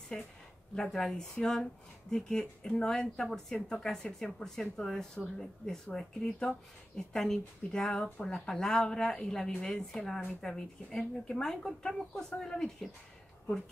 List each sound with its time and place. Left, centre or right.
0.1 s speech: centre